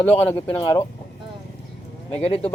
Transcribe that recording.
Lo ka nagpinangaro? May ganito.